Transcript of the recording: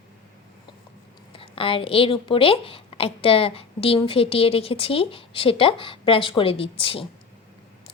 আর এর উপরে একটা ডিম ফেটিয়ে রেখেছি, সেটা ব্রাশ করে দিচ্ছি।